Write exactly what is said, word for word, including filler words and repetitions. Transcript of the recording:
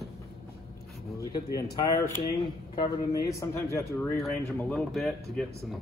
We'll get the entire thing covered in these. Sometimes you have to rearrange them a little bit to get some